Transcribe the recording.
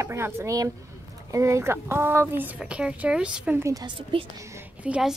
Pronounce the name. And then they've got all these different characters from Fantastic Beasts. If you guys